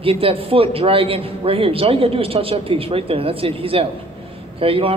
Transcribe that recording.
Get that foot dragging right here. So all you gotta do is touch that piece right there. That's it. He's out. Okay, you don't have